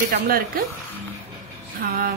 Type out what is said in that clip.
டம்ளருக்கு.